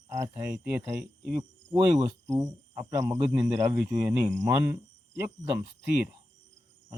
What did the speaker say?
આ થાય, તે થાય, એવી કોઈ વસ્તુ આપણા મગજની અંદર આવવી જોઈએ નહીં. મન એકદમ સ્થિર.